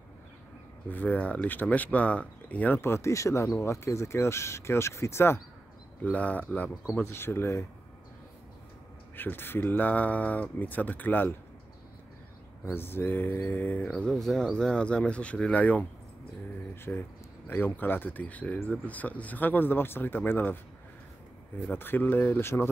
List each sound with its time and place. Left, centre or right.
0.8 s speech: left
2.8 s speech: left
6.1 s speech: centre
7.1 s speech: left
9.1 s speech: left
12.7 s speech: left
14.1 s speech: centre
16.9 s speech: centre
21.6 s speech: left